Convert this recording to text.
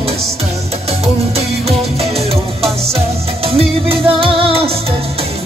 Estar contigo quiero pasar mi vida hasta el final.